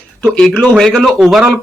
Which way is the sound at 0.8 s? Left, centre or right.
Centre.